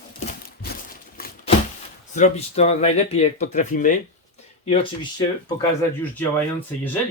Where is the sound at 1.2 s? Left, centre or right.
Left.